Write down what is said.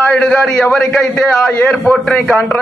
నాయుడు గారు ఎవరికైతే ఆ ఎయిర్పోర్ట్ ని కాంట్రాక్ట్